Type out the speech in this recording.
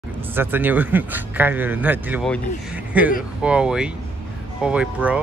Заценил камеру на телефоне Huawei Pro.